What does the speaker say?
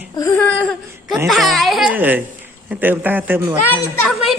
ก็ตาย เอ้ยให้เติมตาเติมหนวดให้นะ ทำไม